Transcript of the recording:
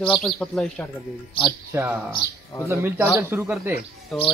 वापस पतला स्टार्ट कर देगी। अच्छा, मतलब मिल्क चार्जर शुरू करते। तो।